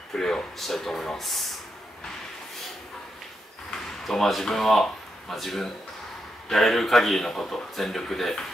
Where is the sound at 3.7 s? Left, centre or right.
Centre.